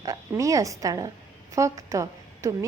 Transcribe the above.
मी असताना फक्त तुम्ही.